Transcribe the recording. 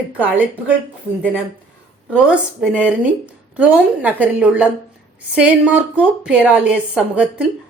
அழைப்புகள் குவிந்தன. Rose வெனேரினி Rome நகரில் உள்ள சேன் மார்க்கோ பேராலய சமூகத்தில்